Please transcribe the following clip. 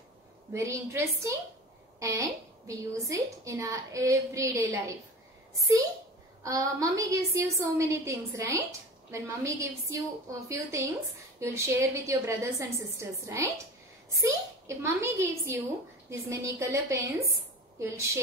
Very interesting, and we use it in our everyday life. See, mommy gives you so many things, right? When mommy gives you a few things, you will share with your brothers and sisters, right? See, if mommy gives you these many color pens, you will share.